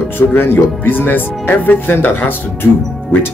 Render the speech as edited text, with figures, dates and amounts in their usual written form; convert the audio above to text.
Children, your business, everything that has to do with.